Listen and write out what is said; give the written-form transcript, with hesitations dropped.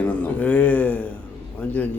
놈. 예, 완전히.